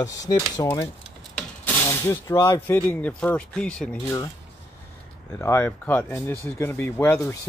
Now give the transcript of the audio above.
Snips on it. And I'm just dry fitting the first piece in here that I have cut, and this is going to be weather.